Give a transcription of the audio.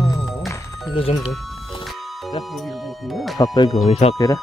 सबै घुमिसकेर।